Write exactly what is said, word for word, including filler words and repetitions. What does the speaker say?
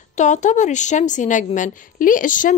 تعتبر الشمس نجما. ليه الشمس؟